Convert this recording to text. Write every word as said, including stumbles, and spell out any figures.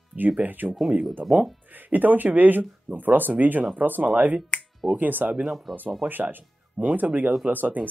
de pertinho comigo, tá bom? Então eu te vejo no próximo vídeo, na próxima live ou quem sabe na próxima postagem. Muito obrigado pela sua atenção.